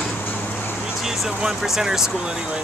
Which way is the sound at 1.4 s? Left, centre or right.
Centre.